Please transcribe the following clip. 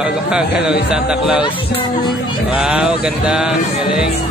Gumagalaw yung Santa Claus. Wow, ganda. Galing.